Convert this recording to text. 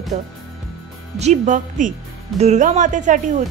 जी भक्ती दुर्गा मातेसाठी होती.